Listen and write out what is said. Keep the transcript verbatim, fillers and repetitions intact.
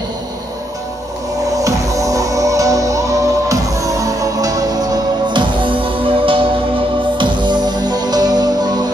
(no speech)